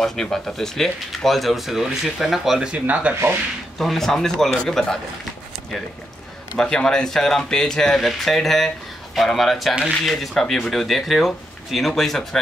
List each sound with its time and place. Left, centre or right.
0.0 s speech: centre
2.7 s speech: centre
3.7 s speech: centre
6.6 s speech: centre